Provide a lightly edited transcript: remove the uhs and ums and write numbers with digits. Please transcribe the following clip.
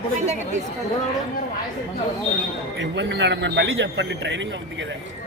ఇవ్వండి మేడం గారు, మళ్ళీ చెప్పండి, ట్రైనింగ్ అవుతుంది కదా.